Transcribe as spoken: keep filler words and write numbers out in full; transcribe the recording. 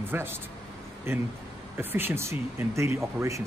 Invest in efficiency in daily operations.